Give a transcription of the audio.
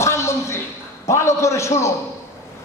প্রধানমন্ত্রী, ভালো করে শুনুন।